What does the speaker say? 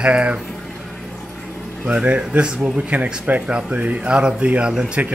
Have, but this is what we can expect out of the lenticular.